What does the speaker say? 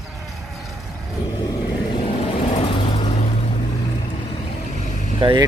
ఇంకా ఏ